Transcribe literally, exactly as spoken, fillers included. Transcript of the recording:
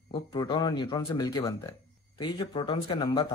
वो प्रोटॉन और न्यूट्रॉन से मिलके बनता है। तो ये जो प्रोटॉन्स का नंबर था।